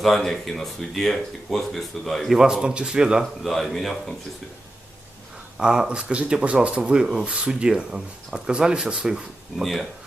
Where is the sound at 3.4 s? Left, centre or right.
Centre.